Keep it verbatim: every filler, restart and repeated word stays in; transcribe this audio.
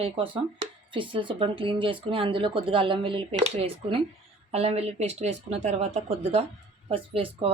కోసం ఫిష్ శుభ్రం క్లీన్ చేసుకుని అందులో కొద్దిగా అల్లం వెల్లుల్లి పేస్ట్ వేసుకుని, అల్లం వెల్లుల్లి పేస్ట్ వేసుకున్న తర్వాత కొద్దిగా పసుపు వేసుకోవాలి.